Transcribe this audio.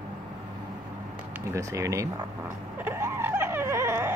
You gonna say your name?